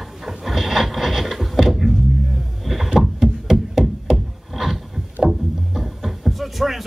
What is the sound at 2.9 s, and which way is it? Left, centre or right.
Wood, centre.